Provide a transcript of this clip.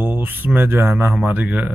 उसमें जो है ना हमारी।